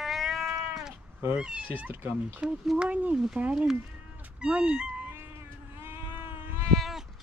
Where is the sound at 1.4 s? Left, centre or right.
Right.